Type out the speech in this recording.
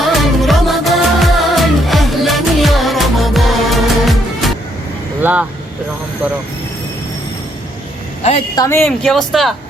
رمضان أهلا يا رمضان. আল্লাহ, একটু রহম করো। এই তামিম, কি অবস্থা?